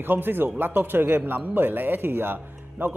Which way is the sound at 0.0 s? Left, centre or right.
Right.